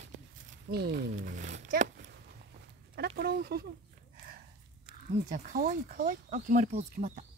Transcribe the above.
みーちゃん。あらころん。みーちゃん、かわいいかわいい。あ、決まりポーズ決まった。